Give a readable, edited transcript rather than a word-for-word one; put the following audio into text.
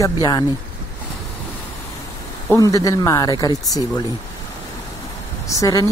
Gabbiani, onde del mare carezzevoli, serenissima.